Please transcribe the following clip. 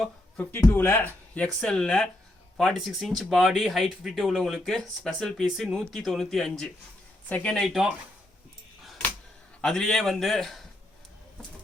52ல் எக்ஸ்எல்ல 46 inch body, height 52 உள்ளவங்களுக்கு special piece 195. Second item அதுலேயே வந்து.